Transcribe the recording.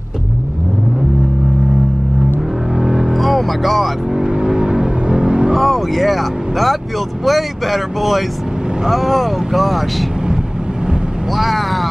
Oh my God. Oh yeah, that feels way better, boys. Oh gosh. Wow.